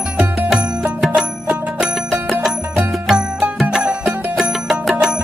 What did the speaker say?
(no speech)